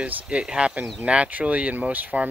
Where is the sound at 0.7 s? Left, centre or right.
Right.